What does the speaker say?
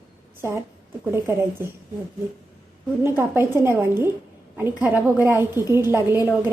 चार तुकडे करायचे. पूर्ण कापायचं नाही वांगी आणि खराब वगैरे आहे की कीड लागलेलं वगैरे.